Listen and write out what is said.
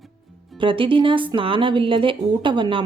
ಪ್ರತಿದಿನ ಸ್ನಾನವಿಲ್ಲದೆ ಊಟವನ್ನು.